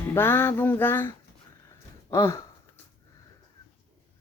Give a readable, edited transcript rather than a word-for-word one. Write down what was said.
Ba, bongga. Oh.